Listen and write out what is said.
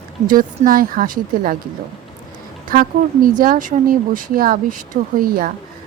জ্যোৎস্নায় হাসিতে লাগিল। ঠাকুর নিজাসনে বসিয়া আবিষ্ট হইয়া।